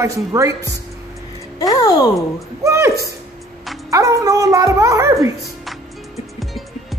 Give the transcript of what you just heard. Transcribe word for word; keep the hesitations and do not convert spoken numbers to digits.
Like some grapes. Ew. What? I don't know a lot about herpes.